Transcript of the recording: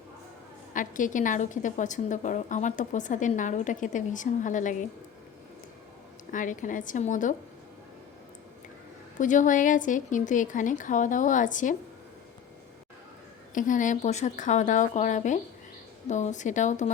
আর কে কে নাড়ু খেতে পছন্দ করো? আমার তো প্রসাদের নাড়ুটা খেতে ভীষণ ভালো লাগে। আর এখানে আছে মোদক। পুজো হয়ে গেছে, কিন্তু এখানে খাওয়া দাওয়া আছে। এখানে প্রসাদ খাওয়া দাওয়া করাবে, তো সেটাও তোমার।